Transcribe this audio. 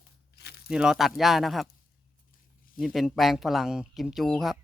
นี่รอตัดหญ้านะครับ นี่เป็นแปลงฝรั่งกิมจูครับ